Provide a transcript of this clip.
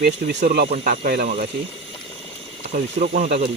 Paste विसरलो आपण टाकायला मगाशी. असा विसरो कोण होता कधी.